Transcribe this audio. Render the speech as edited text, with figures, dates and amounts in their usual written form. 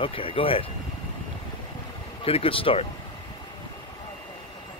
Okay, go ahead. Get a good start.